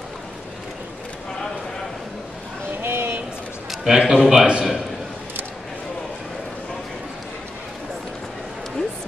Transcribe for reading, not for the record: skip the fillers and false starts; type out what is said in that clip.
Hey, hey. Back double bicep.